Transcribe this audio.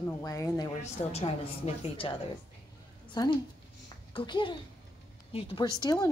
Away, and they were still trying to sniff each other. Sunny, go get her. We're stealing.